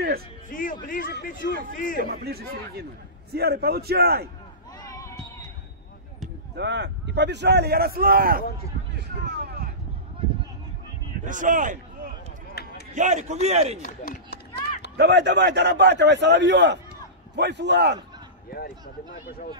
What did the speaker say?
Фил, ближе к мячу, Фил! Тёма, ближе в середину. Серый, получай! Да. И побежали, Ярослав! Решаем! Ярик, уверенней! Давай, давай, дорабатывай, Соловьев! Твой фланг! Ярик, поднимай, пожалуйста.